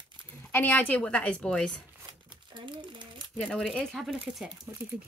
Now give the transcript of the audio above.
Any idea what that is, boys? I don't know. You don't know what it is? Have a look at it. What do you think?